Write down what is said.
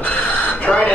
Try to.